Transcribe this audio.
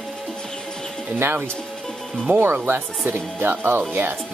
And now he's more or less a sitting duck. Oh, yes.